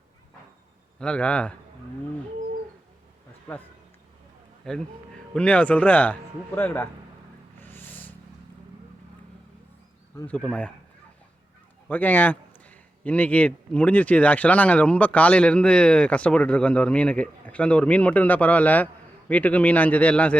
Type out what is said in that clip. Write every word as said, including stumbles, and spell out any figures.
நல்லா இருக்கா? ம், ஃபஸ்ட் கிளாஸ். உண்மையாக சொல்கிற? சூப்பராக இருக்குடா. சூப்பர் மாயா. ஓகேங்க, இன்றைக்கி முடிஞ்சிருச்சு இது. ஆக்சுவலாக நாங்கள் ரொம்ப காலையிலேருந்து கஷ்டப்பட்டுட்டு இருக்கோம் அந்த ஒரு மீனுக்கு. ஆக்சுவலாக அந்த ஒரு மீன் மட்டும் இருந்தால் பரவாயில்ல, வீட்டுக்கு மீன் அஞ்சது எல்லாம்.